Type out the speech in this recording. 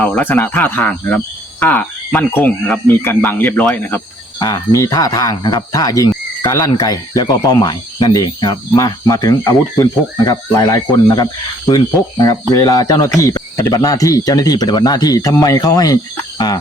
ลักษณะท่าทางนะครับท่ามั่นคงนะครับมีการบังเรียบร้อยนะครับ มีท่าทางนะครับท่ายิงการลั่นไกแล้วก็เป้าหมายนั่นเองนะครับมาถึงอาวุธปืนพกนะครับหลายๆคนนะครับ ปืนพกนะครับ เวลาเจ้าหน้าที่ปฏิบัติหน้าที่เจ้าหน้าที่ปฏิบัติหน้าที่ทำไมเขาให้